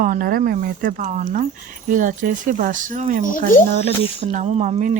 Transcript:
బాగున్నారా? మేమైతే బాగున్నాం. ఇది వచ్చేసి బస్సు మేము కరీంనగర్లో తీసుకున్నాము. మమ్మీ.